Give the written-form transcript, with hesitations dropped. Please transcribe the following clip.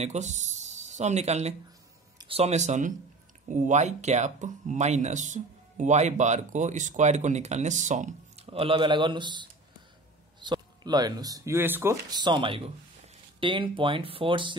भनेको सम निकाल्ने, summation y cap minus y बारको स्क्वायरको निकाल्ने सम। ल बेला गर्नुहोस्। ल हेर्नुहोस्, यो यसको सम आइगयो 10.4।